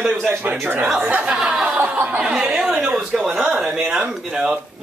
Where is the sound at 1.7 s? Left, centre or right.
Right.